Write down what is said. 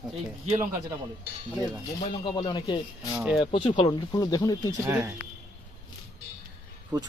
এই ঘিয়ে লঙ্কা যেটা বলে, মানে বোম্বাই লঙ্কা বলে অনেকে, প্রচুর ফলন। ফুল দেখুন একটু নিচে দিকে। প্রচুর।